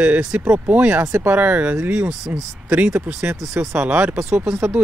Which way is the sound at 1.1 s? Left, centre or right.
Right.